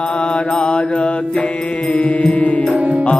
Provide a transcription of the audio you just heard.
আরতি।